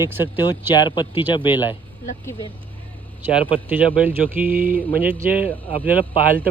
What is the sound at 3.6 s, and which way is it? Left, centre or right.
Speech, centre.